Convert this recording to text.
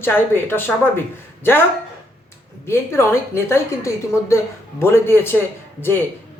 চাইবে, এটা স্বাভাবিক। যাই হোক, বিএনপির অনেক নেতাই কিন্তু ইতিমধ্যে বলে দিয়েছে যে